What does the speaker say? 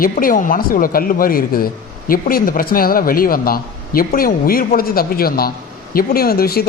எப்படி அவன் மனசு இவ்வளோ கல் மாதிரி இருக்குது? எப்படி இந்த பிரச்சனையெல்லாம் வெளியே வந்தான்? எப்படி அவன் உயிர் பொழைச்சி தப்பிச்சு வந்தான்? எப்படி அவன் இந்த விஷயத்தை